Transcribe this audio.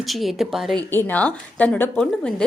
ஏத்துப்பாரு. ஏன்னா தன்னோட பொண்ணு வந்து